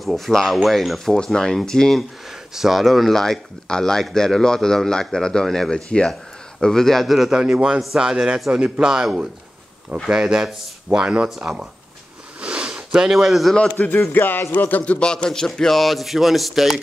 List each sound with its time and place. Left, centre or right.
0.0 s speech: centre
2.2 s speech: centre
7.2 s a man's voice: centre
11.2 s speech: centre
12.4 s sniff: centre
12.9 s speech: centre
13.6 s a man's voice: left
15.0 s speech: centre